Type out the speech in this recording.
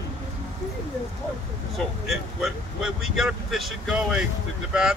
So when we get a petition going to demand